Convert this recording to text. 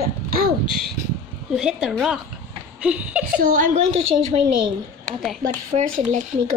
Ouch! You hit the rock. So I'm going to change my name. Okay. But first, let me go.